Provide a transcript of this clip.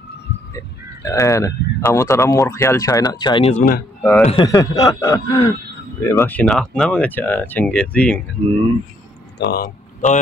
اینه امو تر مور خیال Chinese منه. بخش شناخت نمگه چنگیزی. تمام.